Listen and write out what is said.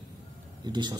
It is.